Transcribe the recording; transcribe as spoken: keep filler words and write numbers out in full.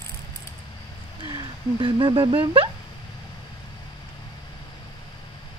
Ba ba ba ba ba.